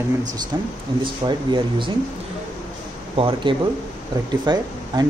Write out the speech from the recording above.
Management system. In this project we are using power cable, rectifier and